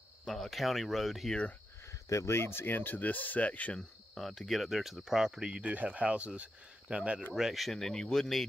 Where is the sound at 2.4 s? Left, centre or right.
Left.